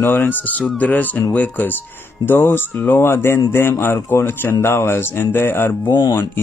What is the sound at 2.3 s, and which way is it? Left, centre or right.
Speech, left.